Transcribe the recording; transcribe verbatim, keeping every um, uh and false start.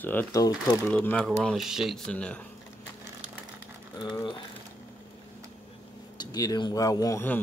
So I throw a couple of macaroni shakes in there uh, to get him where I want him.